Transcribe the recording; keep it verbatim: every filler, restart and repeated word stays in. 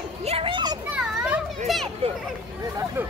You're in. No.